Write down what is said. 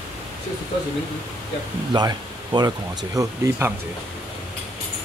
来，我来看者，好，你放者。